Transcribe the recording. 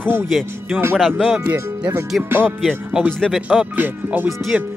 Cool, yeah. Doing what I love, yeah. Never give up, yeah. Always live it up, yeah. Always give.